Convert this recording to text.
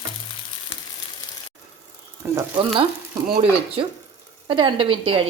കണ്ടോ, ഒന്ന് മൂടി വെച്ചു. ഒരു 2 മിനിറ്റ്.